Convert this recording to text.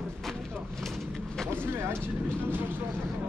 Basimi, ay çilmiş.